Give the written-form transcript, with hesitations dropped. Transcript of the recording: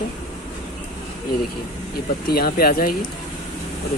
ये देखिए, ये पत्ती यहाँ पे आ जाएगी और।